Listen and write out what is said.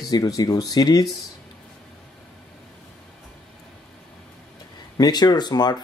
00 series. Make sure your smartphone